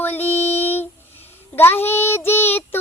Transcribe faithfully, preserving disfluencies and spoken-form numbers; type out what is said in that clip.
বলি গাহে যে।